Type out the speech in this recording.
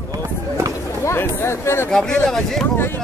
Gabriela Vallejo.